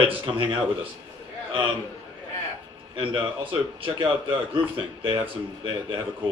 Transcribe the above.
Just come hang out with us. And also check out Groovethink. They have some. They have a cool